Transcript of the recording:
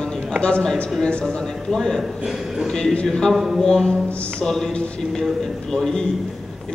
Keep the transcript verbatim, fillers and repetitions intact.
And that's my experience as an employer. Okay, if you have one solid female employee,